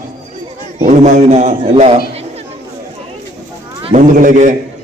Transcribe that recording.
ಹುಳಿಮಾವಿನ ಎಲ್ಲ ಬಂಧುಗಳಿಗೆ.